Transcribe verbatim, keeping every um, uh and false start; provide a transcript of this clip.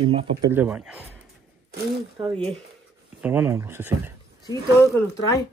Y más papel de baño. Mm, está bien. Pero bueno, Cecilia. Sí, todo lo que nos trae.